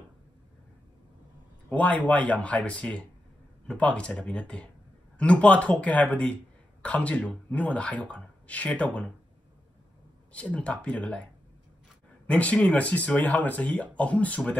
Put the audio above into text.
ꯋꯥꯏ ꯋꯥꯏ ꯌꯥꯝ ꯍꯥꯏꯕꯁꯤ ꯅꯨꯄꯥꯒꯤ ꯆꯠꯅꯕꯤ ꯅꯠꯇꯦ꯫ ꯅꯨꯄꯥ ꯊꯣꯛꯀꯦ ꯍꯥꯏꯕꯗꯤ ꯈꯥꯡꯖꯤꯜꯂꯨ, ꯃꯤꯉꯣꯟꯗ ꯍꯥꯏꯗꯣꯛꯀꯅꯨ, ꯁꯤꯌꯔ ꯇꯧꯒꯅꯨ꯫ ꯁꯤ ꯑꯗꯨꯝ ꯇꯥꯛꯄꯤꯔꯒ ꯂꯥꯛꯑꯦ꯫ ꯅꯤꯡꯁꯤꯡꯉꯤ ꯉꯁꯤꯁꯨ ꯑꯩꯍꯥꯛꯅ ꯆꯍꯤ 3 ꯁꯨꯕꯗ꯫